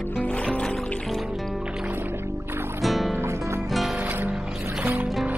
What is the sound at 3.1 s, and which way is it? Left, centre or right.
Music, right.